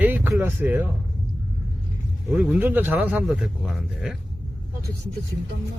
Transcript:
A 클래스예요. 우리 운전자 잘하는 사람들 데리고 가는데. 아, 저 진짜 지금 땀나.